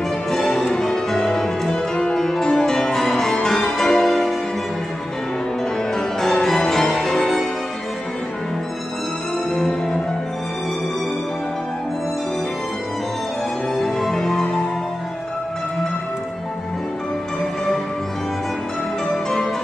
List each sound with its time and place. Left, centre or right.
0.3 s music: centre
6.4 s music: centre
9.5 s music: centre
13.7 s music: centre